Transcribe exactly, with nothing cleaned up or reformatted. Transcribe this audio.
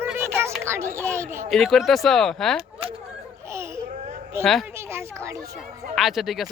কাজ করি এই রে। এটি করতেছ? হ্যাঁ হ্যাঁ। কাজ করি সবাই। আচ্ছা, ঠিক আছে।